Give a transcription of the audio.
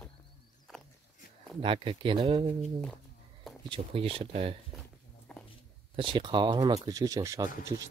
Đã cái kia nữa cái chỗ phong như sạch rồi ta chỉ khó nó cứ chữ chẳng sao cứ chữ.